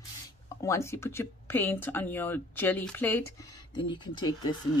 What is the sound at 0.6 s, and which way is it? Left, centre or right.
Speech, centre.